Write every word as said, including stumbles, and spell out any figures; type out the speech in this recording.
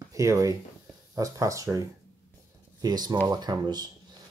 P O E as pass-through for your smaller cameras.